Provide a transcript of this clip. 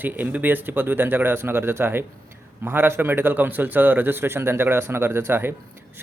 MBBSची पदवी त्यांच्याकडे असणं गरजेचं आहे. महाराष्ट्र मेडिकल काउन्सिलचं रजिस्ट्रेशन त्यांच्याकडे असणं गरजेचं आहे.